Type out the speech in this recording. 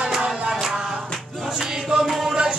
la la la. Duci comu.